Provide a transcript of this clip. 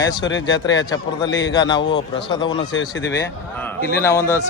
ಮಹೇಶ್ವರಿ ಜಾತ್ರೆಯ ಚಪ್ಪರದಲ್ಲಿ ಈಗ ನಾವು ಪ್ರಸಾದವನ್ನು ಸೇವಿಸಿದ್ದೀವಿ. ಇಲ್ಲಿನ ಒಂದು.